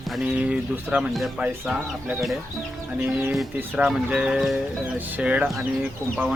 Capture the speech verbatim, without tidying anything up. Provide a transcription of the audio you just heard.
आणि दुसरा म्हणजे पैसा आपल्याकडे आणि तिसरा म्हणजे अ, शेड आणि कुंपाऊंड.